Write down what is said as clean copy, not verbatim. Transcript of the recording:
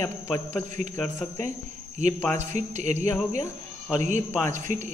आप 5-5 फीट कर सकते हैं। ये 5 फीट एरिया हो गया और ये 5 फीट।